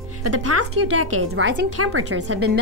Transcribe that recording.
But the past few decades, rising temperatures have been